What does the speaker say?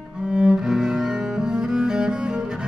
(no speech)